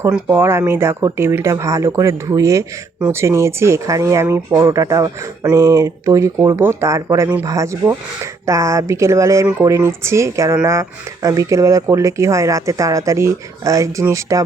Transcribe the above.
এখন পর আমি দেখো টেবিলটা ভালো করে ধুয়ে মুছে নিয়েছি। এখানে আমি পরোটাটা মানে তৈরি করব, তারপর আমি ভাজবো। তা বিকেলবেলায় আমি করে নিচ্ছি, কেননা বিকেলবেলা করলে কি হয়, রাতে তাড়াতাড়ি জিনিসটা।